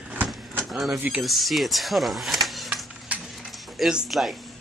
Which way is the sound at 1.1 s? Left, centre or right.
Centre.